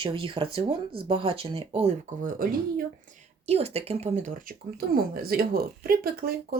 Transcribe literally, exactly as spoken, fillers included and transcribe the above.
Що їх раціон збагачений оливковою олією і ось таким помідорчиком. Тому ми його припекли, коли.